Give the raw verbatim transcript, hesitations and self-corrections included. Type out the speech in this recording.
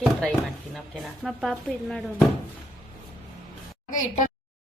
Try ಮಾಡ್ತೀನಿ, ಓಕೆನಾ? ಮ ಪಾಪು ಇದು ಮಾಡು. ಇಟ್ಟ.